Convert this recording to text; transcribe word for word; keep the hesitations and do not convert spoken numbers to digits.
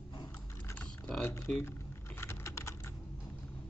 Static.